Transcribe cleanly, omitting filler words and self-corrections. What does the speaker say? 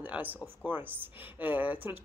else, of course. Third.